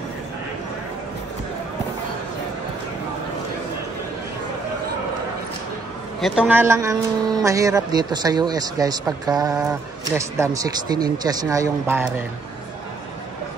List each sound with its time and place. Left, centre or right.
6.2 s speech: centre